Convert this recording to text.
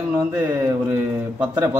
வந்து ஒரு 10:30.